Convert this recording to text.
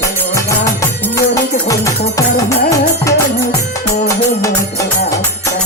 না। মুরিদ হইতে তার হাতে।